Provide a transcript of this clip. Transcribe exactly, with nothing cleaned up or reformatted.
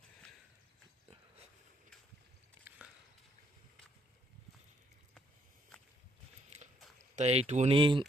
তা এইটুকুনি।